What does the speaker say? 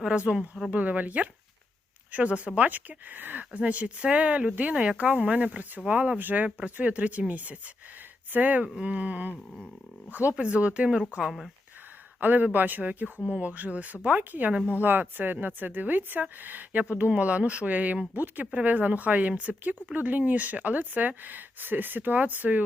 Разом робили вольєр. Що за собачки? Значить, це людина, яка в мене працювала, вже працює третій місяць. Це хлопець з золотими руками. Але ви бачили, в яких умовах жили собаки. Я не могла на це дивитися. Я подумала, ну що, я їм будки привезла, ну хай я їм цепки куплю длинніші, але це ситуацію.